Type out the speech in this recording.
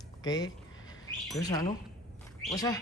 Oke. Terus anu. Wes ah.